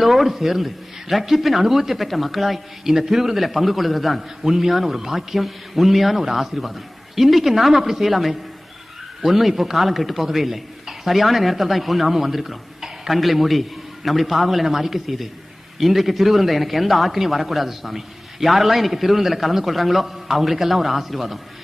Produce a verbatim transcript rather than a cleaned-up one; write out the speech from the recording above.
சேர்ந்து ரட்சிப்பின் அனுபவத்தை பெற்ற மக்களாய் இந்த திருவிருந்தில பங்கு கொள்கிறது தான் உண்மையான ஒரு பாக்கியம், உண்மையான ஒரு ஆசீர்வாதம். இன்றைக்கு நாம அப்படி செய்யலாமே. ஒன்னும் இப்போ காலம் கெட்டு போகவே இல்லை. சரியான நேரத்தில் தான் இப்போ நாமும் வந்திருக்கிறோம். கண்களை மூடி நம்முடைய பாவங்களை நம்ம அறிக்கை செய்து, இன்றைக்கு திருவிருந்தை எனக்கு எந்த ஆக்கினையும் வரக்கூடாது சுவாமி. யாரெல்லாம் இன்னைக்கு திருவிருந்தில கலந்து கொள்றாங்களோ அவங்களுக்கெல்லாம் ஒரு ஆசீர்வாதம்.